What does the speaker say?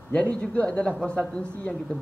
Yang ini juga adalah konsultansi yang kita.